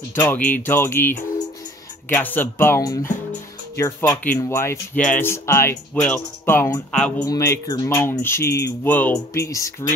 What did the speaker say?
Doggy, doggy, got a bone. Your fucking wife, yes, I will bone. I will make her moan. She will be screaming.